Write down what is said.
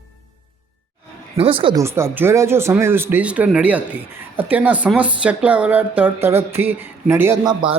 નમસ્કાર દોસ્તો, આપ જોઈ રહ્યા છો સમય ન્યૂઝ ડિજિટલ નડિયાદથી. અત્યારના સમસ્ત ચકલાવરાળ તરફથી નડિયાદમાં 12.